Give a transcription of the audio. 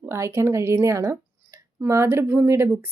വായിക്കാൻ കഴിയുന്നതാണ്. മാതൃഭൂമിയുടെ ബുക്ക്.